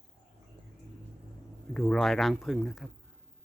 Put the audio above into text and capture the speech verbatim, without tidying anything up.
ดูรอยรังผึ้งนะครับ